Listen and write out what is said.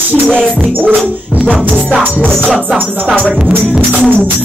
She nasty, ooh. You want me to stop, pull the plugs off, cause I already breathing too.